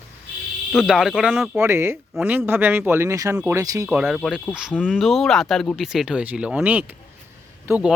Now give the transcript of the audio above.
তো দাঁড় করানোর পরে অনেকভাবে আমি পলিনেশন করেছি, করার পরে খুব সুন্দর আতার গুটি সেট হয়েছিল অনেক। তো।